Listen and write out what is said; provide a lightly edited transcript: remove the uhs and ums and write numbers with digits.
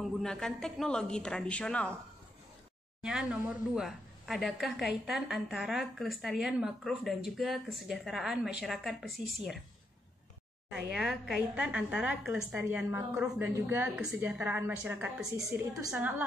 Menggunakan teknologi tradisional. Pertanyaan nomor 2. Adakah kaitan antara kelestarian mangrove dan juga kesejahteraan masyarakat pesisir? Saya, kaitan antara kelestarian mangrove dan juga kesejahteraan masyarakat pesisir itu sangatlah